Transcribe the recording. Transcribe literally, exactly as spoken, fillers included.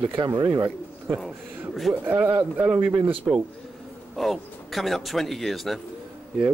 The camera anyway. Oh. How, how long have you been in the sport? Oh, coming up twenty years now. Yeah.